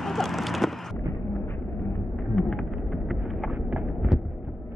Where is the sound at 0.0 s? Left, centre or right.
Centre.